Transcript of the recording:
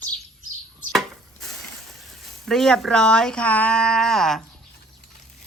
เรียบร้อยค่ะ